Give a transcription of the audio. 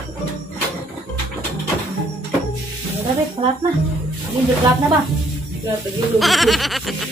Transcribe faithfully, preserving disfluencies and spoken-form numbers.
Udah deh, pelat na. Ini plat na ba? Plat.